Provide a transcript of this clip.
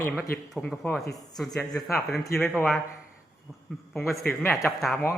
นี่มาติดผมกับพ่อสิสูญเสียอิสรภาพไปทันทีเลยเพราะว่า ผมก็สิถูกแม่จับตามอง